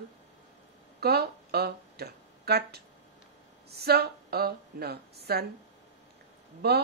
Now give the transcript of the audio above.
K A T cut, S A N sun, B.